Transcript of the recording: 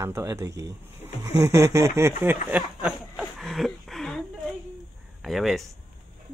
Ngantuk itu iki. Ngantuk iki. Ayo wis.